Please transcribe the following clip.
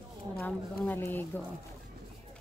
Marami pang naligo.